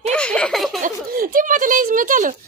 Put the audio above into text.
चिम्मा चले इसमें, चलो।